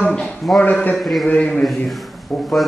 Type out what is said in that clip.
Моля те, прибери ме жив.